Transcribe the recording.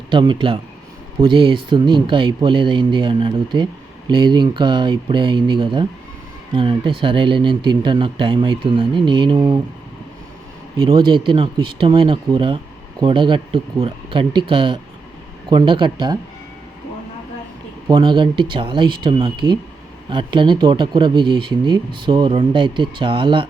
మొత్తం ఇట్లా పూజ చేస్తుంది, ఇంకా అయిపోలేదు అయింది అని అడిగితే, లేదు ఇంకా ఇప్పుడే అయింది కదా అని అంటే, సరేలే నేను తింటాను నాకు టైం అవుతుందని. నేను ఈరోజైతే నాకు ఇష్టమైన కూర కోడగట్టు కూర, కొండకట్ట పొనగంటి చాలా ఇష్టం నాకు. అట్లనే తోటకూర బి చేసింది. సో రెండు అయితే చాలా.